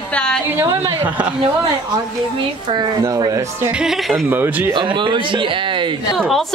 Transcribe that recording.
That. Do you know what my aunt gave me for Easter? Emoji egg. Emoji egg. Also.